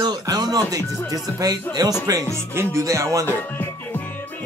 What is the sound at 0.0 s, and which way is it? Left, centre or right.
Speech, right.